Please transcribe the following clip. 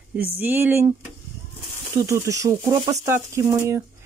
Зелень. Тут вот еще укроп остатки мои.